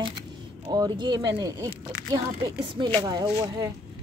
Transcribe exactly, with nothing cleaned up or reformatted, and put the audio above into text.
और ये मैंने एक यहाँ पे इसमें लगाया हुआ है।